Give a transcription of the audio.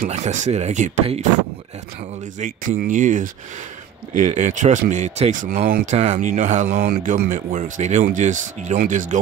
Like I said, I get paid for it after all these 18 years. And trust me, it takes a long time. You know how long the government works. You don't just go.